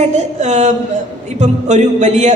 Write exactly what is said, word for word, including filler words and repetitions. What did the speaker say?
ആയിട്ട് ഇപ്പം ഒരു വലിയ.